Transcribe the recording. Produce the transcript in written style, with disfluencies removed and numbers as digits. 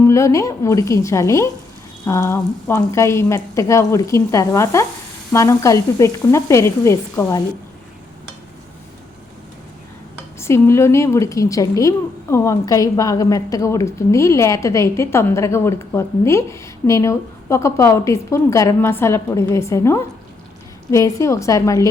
సిమ్లోనే ఉడికించాలి. వంకాయ మెత్తగా ఉడికిన తర్వాత మనం కలిపి పెట్టుకున్న పెరుగు వేసుకోవాలి. సిమ్లోనే ఉడికించండి. వంకాయ బాగా మెత్తగా ఉడుకుతుంది. లేతదైతే తొందరగా ఉడికిపోతుంది. నేను ఒక పావు టీ స్పూన్ గరం మసాలా పొడి వేసాను. వేసి ఒకసారి మళ్ళీ.